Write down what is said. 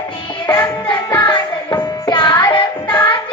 रक्त सांडले त्या रक्ताची.